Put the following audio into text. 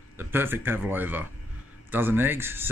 The perfect pavlova. Dozen eggs,